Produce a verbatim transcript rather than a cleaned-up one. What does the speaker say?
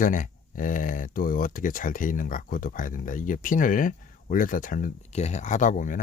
전에 에, 또 어떻게 잘 돼 있는가 그것도 봐야 된다. 이게 핀을 올렸다 잘못 이렇게 하다 보면은.